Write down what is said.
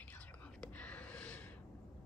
Nails removed.